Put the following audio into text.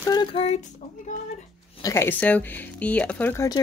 Photocards. Oh my god. Okay, so the photo cards are